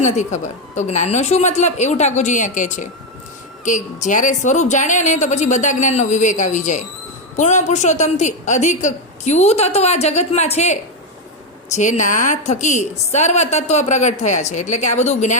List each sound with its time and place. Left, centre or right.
0.0 s a woman's voice: left